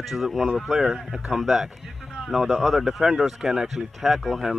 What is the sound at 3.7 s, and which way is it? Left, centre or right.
Speech, centre.